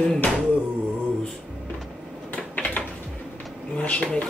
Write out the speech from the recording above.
Knows. I should make.